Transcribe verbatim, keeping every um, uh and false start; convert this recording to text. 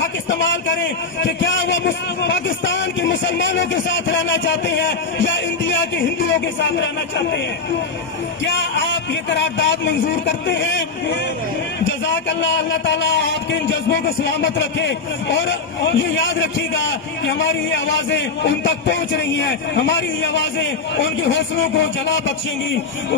हक इस्तेमाल करें कि क्या वो पाकिस्तान के मुसलमानों के साथ रहना चाहते हैं या इंडिया के हिंदुओं के साथ रहना चाहते हैं। क्या आप ये करारदाद मंजूर करते हैं? जज़ाक अल्लाह। अल्लाह ताला आपके इन जज्बों को सलामत रखे और ये याद रखिएगा कि हमारी ये आवाज़ें उन तक पहुंच रही हैं, हमारी ये आवाज़ें उनके हौसलों को जला बख्शेंगी।